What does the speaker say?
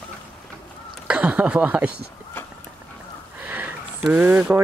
かわいい。すごい。